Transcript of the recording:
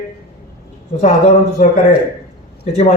जसं हजारोंचं सहकार्य आहे त्याची.